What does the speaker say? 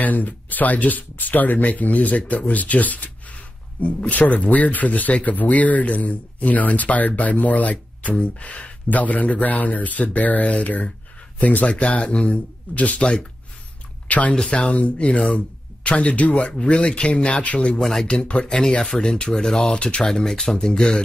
And so I just started making music that was just sort of weird for the sake of weird and, you know, inspired by more like from Velvet Underground or Syd Barrett or things like that. And just like trying to sound, you know, trying to do what really came naturally when I didn't put any effort into it at all to try to make something good.